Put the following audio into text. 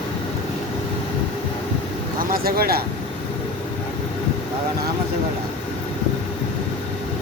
আম আছে কয়টা বাগানে? আম আছে কয়টা?